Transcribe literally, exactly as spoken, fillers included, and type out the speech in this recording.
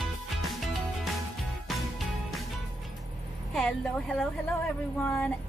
Hello, hello, hello everyone.